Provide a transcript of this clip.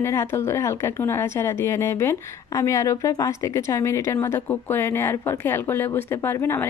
হাতল ধরে হালকা একটু নাড়াচাড়া দিয়ে নেবেন। আমি আরও প্রায় 5 থেকে 6 মিনিটের মতো কুক করে নেওয়ার পর খেয়াল করলে বুঝতে পারবেন আমার।